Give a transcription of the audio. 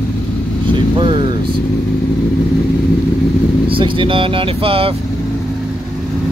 She purrs. $69.95.